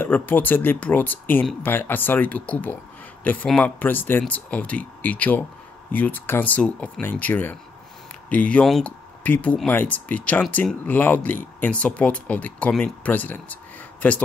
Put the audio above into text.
Reportedly brought in by Asari Dokubo, the former president of the Ijaw Youth Council of Nigeria. The young people might be chanting loudly in support of the coming president.